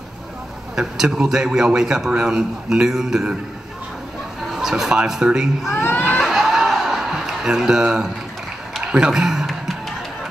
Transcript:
A typical day, we all wake up around noon to 5:30. And we all.